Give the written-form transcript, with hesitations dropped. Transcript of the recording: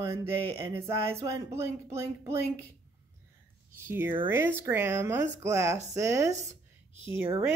One day, and his eyes went blink, blink, blink. Here is Grandma's glasses. Here